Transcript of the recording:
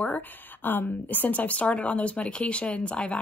Since I've started on those medications, I've